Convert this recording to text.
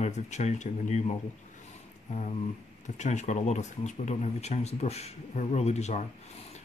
If they've changed it in the new model. They've changed quite a lot of things, but I don't know if they've changed the brush roller design.